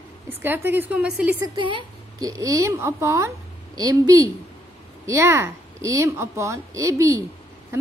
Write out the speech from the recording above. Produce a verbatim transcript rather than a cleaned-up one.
इसका अर्थ है कि इसको हम ऐसे लिख सकते हैं कि M upon M B या M upon A B.